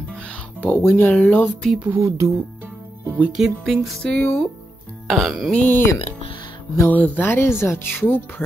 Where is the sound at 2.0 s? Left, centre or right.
Right.